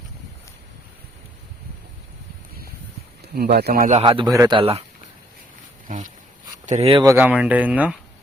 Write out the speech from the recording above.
आता माझा हात भरत आला. तर हे बघा मंडळींनो.